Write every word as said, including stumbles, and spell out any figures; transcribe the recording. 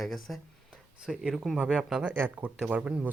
গেছে। সো এরকমভাবে আপনারা অ্যাড করতে পারবেন।